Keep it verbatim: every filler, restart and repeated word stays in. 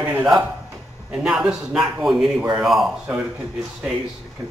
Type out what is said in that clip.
It up, and now this is not going anywhere at all. So it, can, it stays, it can.